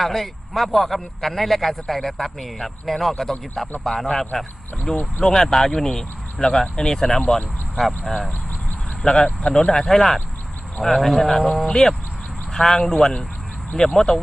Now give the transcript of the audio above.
ากเลยมาพอกันในรายการสแต็กแดกตับนี่ ครับ แน่นอนก็ต้องกินตับเนาะปลาเนาะ ครับครับอยู่โรงงานปลาอยู่นี่ แล้วก็อันนี้สนามบอล ครับ แล้วก็ถนนหาไทยราช อ๋อ หาไทยราชเรียบทางด่วนเรียบมอเตอร์